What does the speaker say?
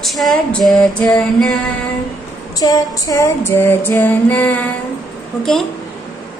Cha, Ja, Ja, Na, Cha, Cha, Ja, Ja, Na. Okay.